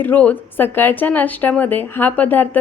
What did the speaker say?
रोज सकाळच्या नाश्त्यामध्ये हा पदार्थ.